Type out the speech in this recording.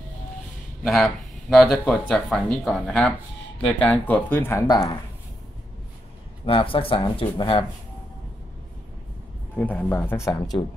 นะครับ เราจะกดจากฝั่งนี้ก่อนนะครับ โดยการกดพื้นฐานบ่า นะครับสัก 3 จุดนะครับ พื้นฐานบ่าสัก 3 จุด